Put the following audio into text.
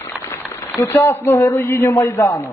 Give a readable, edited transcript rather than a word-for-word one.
Сучасну героїню Майдану.